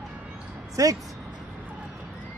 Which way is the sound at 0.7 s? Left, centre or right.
Right.